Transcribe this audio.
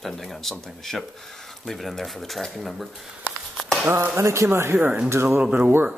Depending on something to ship, leave it in there for the tracking number. Then I came out here and did a little bit of work.